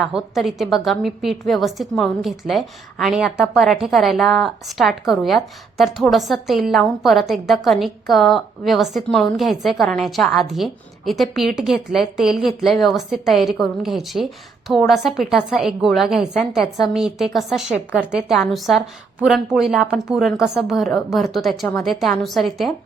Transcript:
आहोत. तर इथे बघा, मी पीठ व्यवस्थित मळून घेतलंय आणि आता पराठे करायला स्टार्ट करूयात. तर थोडंसं तेल लावून परत एकदा कणिक व्यवस्थित मळून घ्यायचंय करण्याच्या आधी. इथे पीठ घेतलंय, तेल घेतलंय, व्यवस्थित तयारी करून घ्यायची. थोडासा पिठाचा एक गोळा घ्यायचा आणि त्याचा मी इथे कसा शेप करते त्यानुसार पुरणपोळीला आपण पुरण कसं भरतो त्याच्यामध्ये त्यानुसार इथे.